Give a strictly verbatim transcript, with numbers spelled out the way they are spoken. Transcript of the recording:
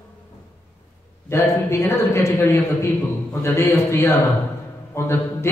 That will be another category of the people on the day of Qiyamah. On the day.